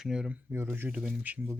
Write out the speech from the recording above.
Düşünüyorum. Yorucuydu benim için bugün.